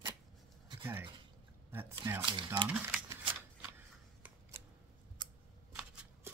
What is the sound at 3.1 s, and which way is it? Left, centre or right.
Shuffling cards, centre.